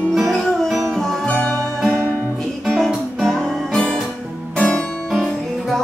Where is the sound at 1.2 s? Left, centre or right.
Left.